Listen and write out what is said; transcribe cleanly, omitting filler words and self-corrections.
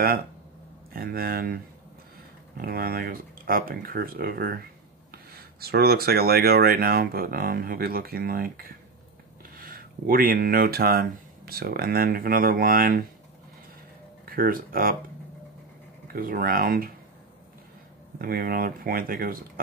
That, and then another line that goes up and curves over. Sort of looks like a Lego right now, but he'll be looking like Woody in no time. So, and then if another line curves up, goes around. Then we have another point that goes